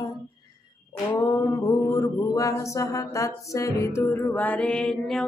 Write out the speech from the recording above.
ॐ भूर्भुवः स्वः तत्सवितुर्वरेण्यं।